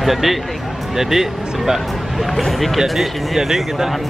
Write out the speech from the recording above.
Jadi kita